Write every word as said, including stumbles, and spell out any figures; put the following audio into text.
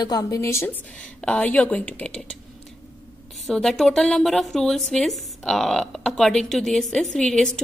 Combinations, uh, you are going to get it. So the total number of rules is, uh, according to this is three raised to